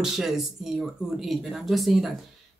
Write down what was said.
Shares in your old age. But I'm just saying that.